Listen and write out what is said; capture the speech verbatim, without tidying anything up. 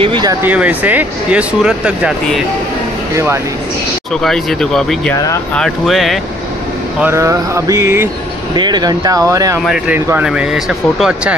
ये भी जाती है वैसे, ये सूरत तक जाती है ये वाली। सो गाइस ये देखो अभी ग्यारह आठ हुए हैं और अभी डेढ़ घंटा और है हमारी ट्रेन को आने में। ऐसे फ़ोटो अच्छा है।